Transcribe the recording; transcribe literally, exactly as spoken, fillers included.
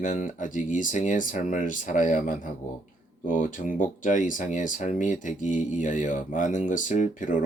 아직 이생의 삶을 살아야만 하고 또 정복자 이상의 삶이 되기 위하여 많은 것을 필요로.